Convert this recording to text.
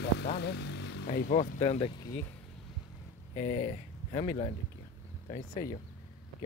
Pra cá, né? Aí voltando aqui, é Ramilândia aqui, ó. Então é isso aí, ó. Aqui.